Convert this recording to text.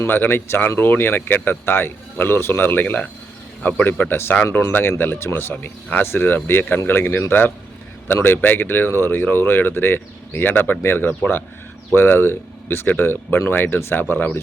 மகனை சான்றோன் என கேட்ட தாய், வள்ளுவர் சொன்னார் இல்லைங்களா? அப்படிப்பட்ட சான்றோன் தாங்க இந்த லட்சுமணசாமி. ஆசிரியர் அப்படியே கண்கலங்கி நின்றார். தன்னுடைய பேக்கெட்டிலிருந்து ஒரு 20 ரூபா எடுத்துகிட்டே, நீ ஏன்டா பட்டினியாக இருக்கிற, போடா போய் ஏதாவது பிஸ்கட்டு பன்னு வாங்கிட்டு வந்து சாப்பிட்றா அப்படின்னு.